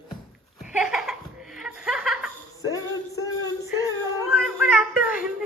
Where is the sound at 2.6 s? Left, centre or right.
Centre.